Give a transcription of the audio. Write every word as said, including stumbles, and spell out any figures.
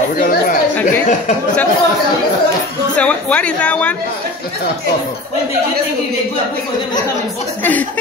We got a match. Okay. So, so what, what is that one? When they get angry, they go and put for them and come and box me.